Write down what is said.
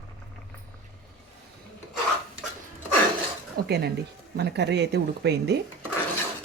ఓకేనండి, మన కర్రీ అయితే ఉడికిపోయింది.